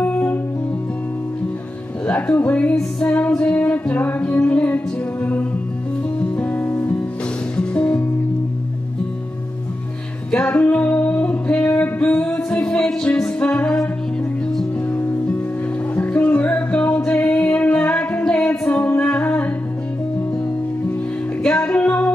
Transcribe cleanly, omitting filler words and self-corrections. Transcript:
I like the way it sounds in a dark and empty room. Got an old pair of boots, they fit just fine. I can work all day and I can dance all night. I got an old